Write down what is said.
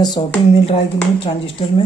Shorting मिल रहा है कि नहीं ट्रांजिस्टर में।